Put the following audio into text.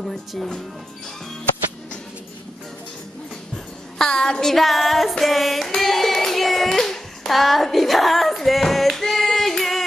Happy birthday to you. Happy birthday to you.